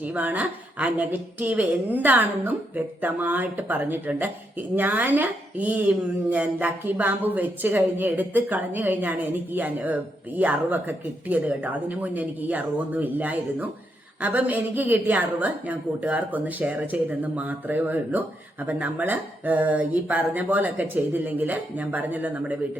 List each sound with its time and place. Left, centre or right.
0.0 s speech: right